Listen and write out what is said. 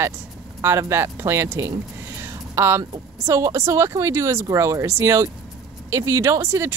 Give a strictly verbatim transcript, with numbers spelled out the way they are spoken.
Out of that planting. Um, so, so what can we do as growers? You know, if you don't see the